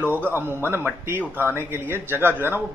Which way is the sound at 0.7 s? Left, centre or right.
Right.